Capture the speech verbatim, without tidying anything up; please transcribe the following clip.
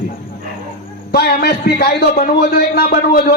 તો એમએસપી કાયદો બનવો જોઈએ કે ના બનવો જોઈએ?